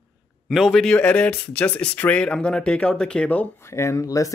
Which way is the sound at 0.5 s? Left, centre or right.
Centre.